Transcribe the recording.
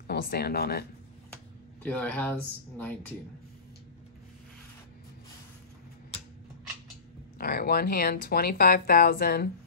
And we'll stand on it. Dealer has 19. All right, one hand, 25,000.